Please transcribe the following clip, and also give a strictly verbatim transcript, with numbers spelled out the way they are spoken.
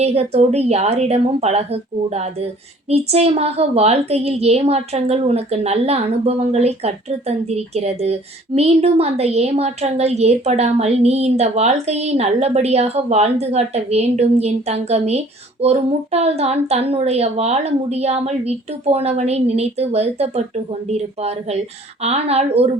சந்தேகத்தோடு யாரிடமும் பழகக்கூடாது. நிச்சயமாக வாழ்க்கையில் ஏமாற்றங்கள் உனக்கு நல்ல அனுபவங்களை கற்று தந்திருக்கிறது. மீண்டும் அந்த ஏமாற்றங்கள் ஏற்படாமல் நீ இந்த வாழ்க்கையை நல்லபடியாக வாழ்ந்து காட்ட வேண்டும் என் தங்கமே. ஒரு முட்டாள்தான் தன்னுடைய வாழ முடியாமல் விட்டு போனவனை நினைத்து வருத்தப்பட்டு கொண்டிருப்பார்கள். ஆனால் ஒரு.